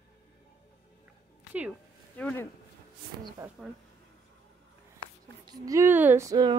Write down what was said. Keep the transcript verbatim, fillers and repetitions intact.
Two. Zero two. This is the password. So to do this, so.